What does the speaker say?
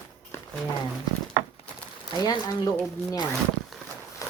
Ayan. Ayan ang loob niya.